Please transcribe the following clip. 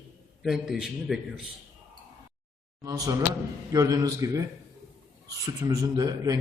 Renk değişimini bekliyoruz. Ondan sonra gördüğünüz gibi sütümüzün de renk